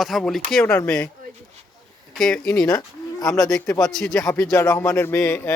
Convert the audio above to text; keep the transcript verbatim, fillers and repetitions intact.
কথা বলি, কে ওনার মেয়ে? কে ইনি না? আমরা দেখতে পাচ্ছি যে হাফিজার রহমানের মেয়ে।